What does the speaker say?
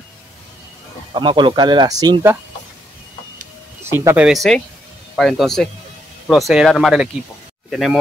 Vamos a colocarle la cinta PVC, para entonces proceder a armar el equipo. Tenemos.